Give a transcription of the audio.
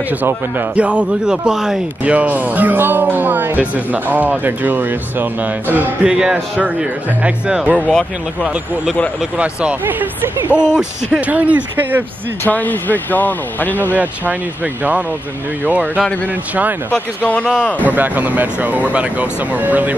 It just opened up. Yo, look at the bike. Yo. Yo. Oh my. This is not. Oh, their jewelry is so nice. There's this big ass shirt here. It's an XL. We're walking. Look what I saw. KFC. Oh shit. Chinese KFC. Chinese McDonald's. I didn't know they had Chinese McDonald's in New York. Not even in China. What the fuck is going on? We're back on the metro, but we're about to go somewhere really,